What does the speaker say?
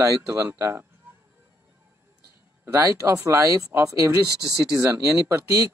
दायित्व बनता है। Right of life of every citizen, यानी प्रत्येक।